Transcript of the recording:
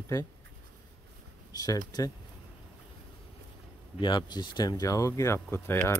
है, सेट है। ये आप जिस टाइम जाओगे आपको तैयार।